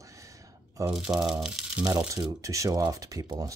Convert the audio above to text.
of metal to show off to people.